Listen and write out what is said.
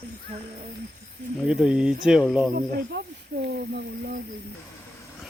여기도 이제 올라옵니다. 밟아부터 막 올라오고 있네.